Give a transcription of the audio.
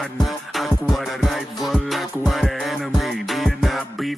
Aku ada rival, aku ada enemy. Dia nak beef.